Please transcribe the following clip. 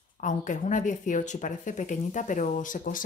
Aunque es una 18 y parece pequeñita, pero se cose.